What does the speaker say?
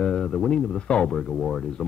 The winning of the Thalberg Award is the